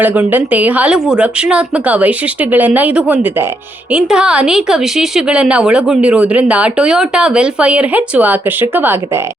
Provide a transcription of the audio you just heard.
ಒಳಗೊಂಡಂತೆ ಹಲವು ರಕ್ಷಣಾತ್ಮಕ ವೈಶಿಷ್ಟ್ಯಗಳನ್ನ ಇದು ಹೊಂದಿದೆ. ಇಂತಹ ಅನೇಕ ವಿಶೇಷಗಳನ್ನ ಒಳಗೊಂಡಿರೋದ್ರಿಂದ ಟೊಯೋಟಾ ವೆಲ್ಫೈರ್ ಹೆಚ್ಚು ಆಕರ್ಷಕವಾಗಿದೆ.